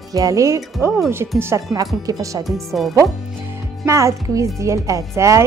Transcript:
ديالي، وجيت نشارك معكم كيفاش غادي نصوبو مع هاد الكويس ديال اتاي.